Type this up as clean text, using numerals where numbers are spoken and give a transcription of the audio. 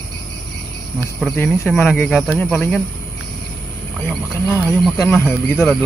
Nah, seperti ini saya marah katanya palingan ayo makanlah, ayo makanlah, begitulah.